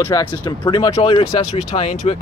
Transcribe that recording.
Track system. Pretty much all your accessories tie into it.